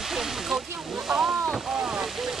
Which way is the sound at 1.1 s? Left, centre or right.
Right.